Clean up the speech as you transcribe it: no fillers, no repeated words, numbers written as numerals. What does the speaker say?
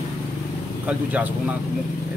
Kalidou Diazo,